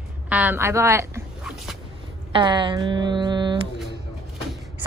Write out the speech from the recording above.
I bought